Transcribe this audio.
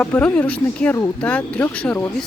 Паперові рушники Рута, трьохшарові.